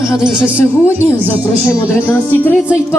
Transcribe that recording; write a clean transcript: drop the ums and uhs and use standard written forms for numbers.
Нагадую, що сьогодні запрошуємо о 19:30.